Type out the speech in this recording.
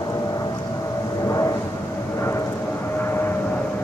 (no speech)